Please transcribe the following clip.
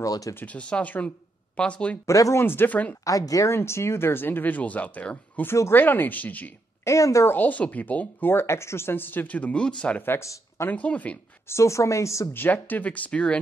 Relative to testosterone, possibly. But everyone's different. I guarantee you there's individuals out there who feel great on HCG. And there are also people who are extra sensitive to the mood side effects on enclomiphene. So from a subjective experiential